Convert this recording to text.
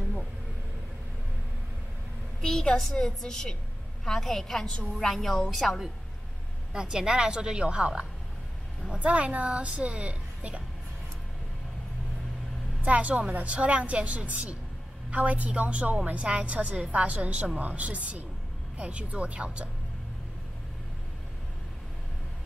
幕。第一个是资讯，它可以看出燃油效率，那简单来说就油耗啦。然后再来呢是这个，再来是我们的车辆监视器，它会提供说我们现在车子发生什么事情，可以去做调整。